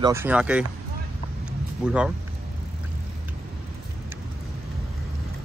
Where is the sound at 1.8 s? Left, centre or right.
Centre.